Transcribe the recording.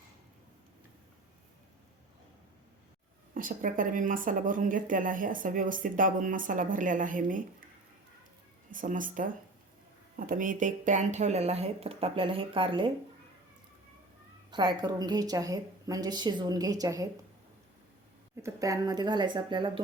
अशा प्रकारे मी मसाला भरून घेतलेला आहे. असा व्यवस्थित दाबून मसाला भरलेला आहे मी, असं मस्त. आता मी इथे एक पॅन ठेवलेला आहे, तर आपल्याला हे कारले फ्राय करून घ्यायचे आहेत, म्हणजे शिजवून घ्यायचे आहेत. इथं पॅनमध्ये घालायचं आपल्याला.